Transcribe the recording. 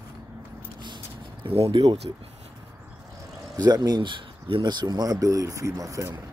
It won't deal with it. Because that means you're messing with my ability to feed my family.